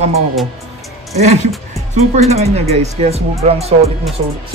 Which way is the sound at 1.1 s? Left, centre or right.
Right.